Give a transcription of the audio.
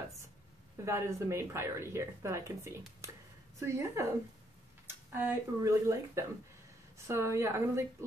That is the main priority here that I can see. So yeah, I really like them. So yeah, I'm gonna